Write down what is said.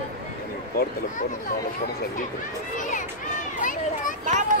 No importa, lo pones, no lo pones el litro.